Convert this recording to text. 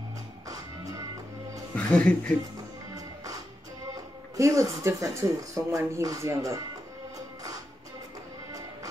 He looks different too from when he was younger.